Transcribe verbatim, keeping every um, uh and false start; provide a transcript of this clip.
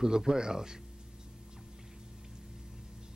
For the Playhouse.